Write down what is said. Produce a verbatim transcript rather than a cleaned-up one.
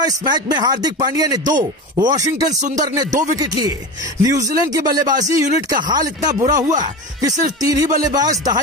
इस मैच में हार्दिक पांड्या ने दो, वॉशिंगटन सुंदर ने दो विकेट लिए। न्यूजीलैंड की बल्लेबाजी यूनिट का हाल इतना बुरा हुआ कि सिर्फ तीन ही बल्लेबाज दहाई।